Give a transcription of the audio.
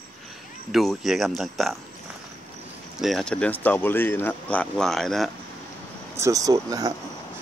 ดูกิจกรรมต่างๆนี่ฮะจะเลี้ยงสตรอเบอรี่นะฮะหลากหลายนะฮะ สุดๆนะฮะ